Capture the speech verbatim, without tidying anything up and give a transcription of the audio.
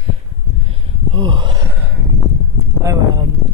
Oh, um.